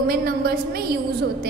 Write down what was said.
Roman numbers में use होते हैं।